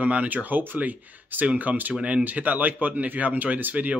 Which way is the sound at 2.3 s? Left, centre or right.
Right.